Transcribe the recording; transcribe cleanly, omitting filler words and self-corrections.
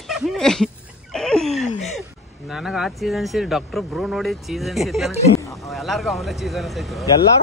ನನಗ ಆ ಚೀಸ್ ಅನ್ಸಿ, ಡಾಕ್ಟರ್ ಬ್ರೋ ನೋಡಿ ಚೀಸ್ ಅನ್ಸಿತ್ತು. ಎಲ್ಲಾರ್ಗು ಅವನ ಚೀಸ್ ಅನಿಸ್ತೈತು. ಎಲ್ಲಾರು.